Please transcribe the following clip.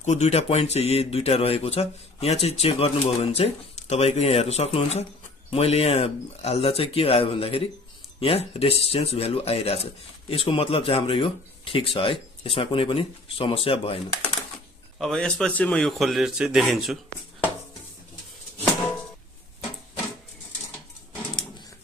को दुईटा पोइन्ट चाहिँ यही दुईटा रहेको छ। यहाँ चाहिँ चेक गर्नुभयो भने चाहिँ तपाईको यहाँ हेर्न सक्नुहुन्छ, मैले यहाँ हाल्दा चाहिँ के आयो भन्दाखेरि यहाँ रेसिस्टेन्स भ्यालु आइरहेछ। यसको मतलब चाहिँ हाम्रो यो ठिक छ है, यसमा कुनै पनि समस्या भएन। अब यसपछि म यो खोलेर चाहिँ देखाइन्छु।